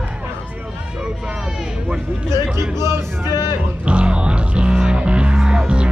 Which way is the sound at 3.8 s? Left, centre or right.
Right.